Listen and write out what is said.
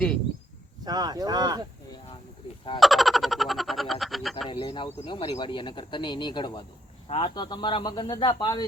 સા સા. એ આ નકરી સા સા કરે તું આને તારી આજ પછી તારે લઈને આવતું નહીં હો મારી વાડીએ, નકર તને નહીં ગળવા દઉં. હા, તો તમારા મગન દાદા પાવી.